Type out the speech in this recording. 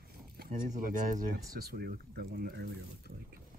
Yeah, these little guys are. That's just what he looked. The one that earlier looked like.